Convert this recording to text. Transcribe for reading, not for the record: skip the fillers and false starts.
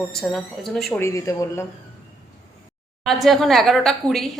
করছে না, ওই জন্য সরিয়ে দিতে বললাম। আজ এখন 11টা 20।